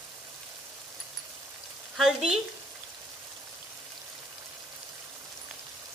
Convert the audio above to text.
हल्दी।